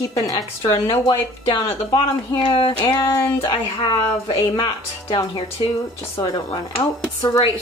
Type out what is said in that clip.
Keep an extra no wipe down at the bottom here, and I have a mat down here too, just so I don't run out. So right